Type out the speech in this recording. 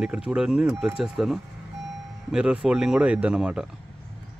ఇక్కడ చూడండి, నేను ప్రెస్ చేస్తాను, మిర్రర్ ఫోల్డింగ్ కూడా అయిద్ది అన్నమాట.